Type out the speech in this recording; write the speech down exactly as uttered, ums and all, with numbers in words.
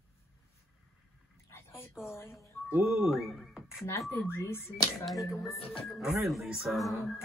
Hey boy. Ooh. Not the Jisoo starting. All right, Lisa.